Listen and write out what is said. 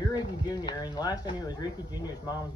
You're Ricky Jr., and last time it was Ricky Jr.'s mom's.